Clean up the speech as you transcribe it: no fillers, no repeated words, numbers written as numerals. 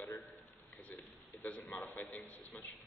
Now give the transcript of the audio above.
Better because it doesn't modify things as much.